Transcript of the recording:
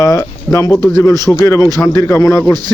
দাম্পত্য জীবন সুখের এবং শান্তির কামনা করছি।